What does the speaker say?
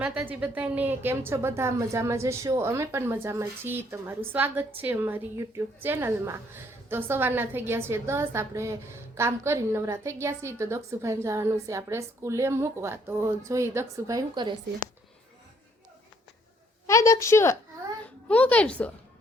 માતાજી બધાને, કેમ છો બધા? મજામાં જશો? અમે પણ મજામાં છીએ. તમારું સ્વાગત છે અમારી યુટ્યુબ ચેનલમાં. તો સવારના થઈ ગયા છે 10. આપણે કામ કરીને નવરા થઈ ગયા છીએ, તો દક્ષુભાઈ જવાનું છે આપણે સ્કૂલે મૂકવા. તો જોઈ દક્ષુભાઈ શું કરે છે. હે દક્ષુ, શું કરશો?